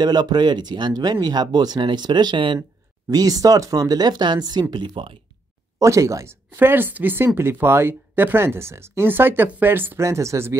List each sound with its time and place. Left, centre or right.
0.0 s speech: right
3.1 s speech: right
5.8 s speech: right
6.6 s speech: right
10.0 s speech: right